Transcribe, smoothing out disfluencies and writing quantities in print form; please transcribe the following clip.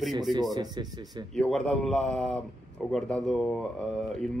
Primo rigore. Sì. Io ho guardato il